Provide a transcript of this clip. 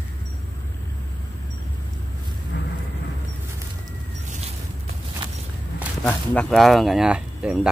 Đặt ra rồi cả nhà, để mình đặt.